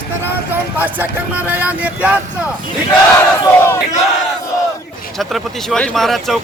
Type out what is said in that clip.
स्तरावर जाऊन भाष्य करणाऱ्या या नेत्यांचा. छत्रपती शिवाजी महाराज चौक.